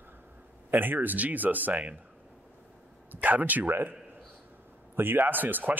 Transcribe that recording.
And here is Jesus saying, haven't you read? Like, you asked me this question.